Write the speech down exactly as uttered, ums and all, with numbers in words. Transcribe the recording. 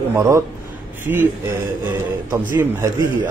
الإمارات في تنظيم هذه.